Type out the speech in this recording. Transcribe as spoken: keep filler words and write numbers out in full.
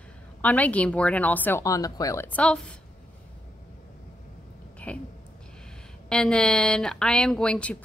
on my game board and also on the coil itself. Okay. And then I am going to